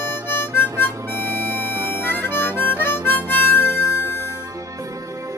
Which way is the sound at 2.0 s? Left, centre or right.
Left.